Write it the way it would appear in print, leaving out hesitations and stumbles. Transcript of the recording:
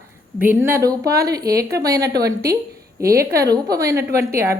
భిన్న రూపాలు ఏకమైనటువంటి ఏకరూపమైనటువంటి.